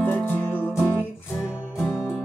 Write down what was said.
That you'll be true.